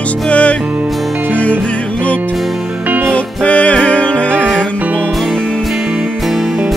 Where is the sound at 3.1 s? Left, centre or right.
Left.